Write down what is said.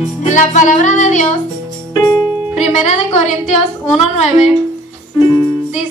En la palabra de Dios, Primera de Corintios 1:9, dice: